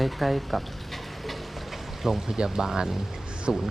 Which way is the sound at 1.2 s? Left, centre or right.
Centre.